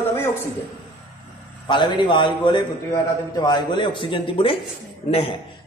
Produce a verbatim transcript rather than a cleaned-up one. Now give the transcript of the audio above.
තමයි ඔක්සිජන්. පළවෙනි වායු ගෝලයේ, පෘථිවිය වටා තිබිච්ච වායු ගෝලයේ ඔක්සිජන් තිබුණේ නැහැ.